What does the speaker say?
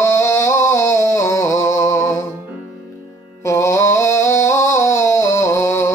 Oh.